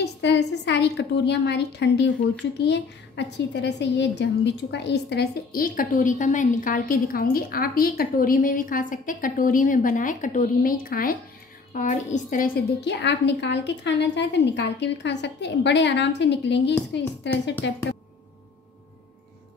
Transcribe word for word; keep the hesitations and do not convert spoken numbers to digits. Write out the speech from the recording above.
इस तरह से सारी कटोरियाँ हमारी ठंडी हो चुकी हैं, अच्छी तरह से ये जम भी चुका है। इस तरह से एक कटोरी का मैं निकाल के दिखाऊंगी। आप ये कटोरी में भी खा सकते हैं, कटोरी में बनाएं, कटोरी में ही खाएं। और इस तरह से देखिए, आप निकाल के खाना चाहें तो निकाल के भी खा सकते हैं, बड़े आराम से निकलेंगी। इसको इस तरह से टैप टैप।